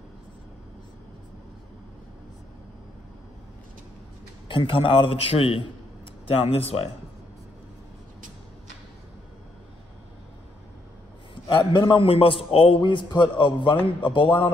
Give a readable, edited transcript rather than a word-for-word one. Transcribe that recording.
can come out of the tree down this way. At minimum, we must always put a bowline on.